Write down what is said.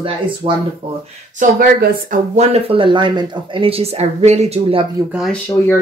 That is wonderful. So Virgos, a wonderful alignment of energies. I really do love you guys. Show your